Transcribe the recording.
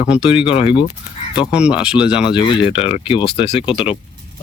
যখন তৈরি করা হইব তখন আসলে জানা যাবে যে এটার কি অবস্থা আছে, কতটা।